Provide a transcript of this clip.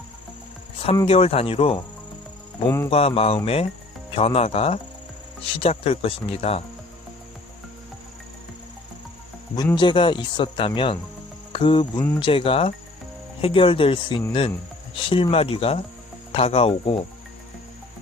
3개월 단위로 몸과 마음의 변화가 시작될 것입니다. 문제가 있었다면 그 문제가 해결될 수 있는 실마리가 다가오고,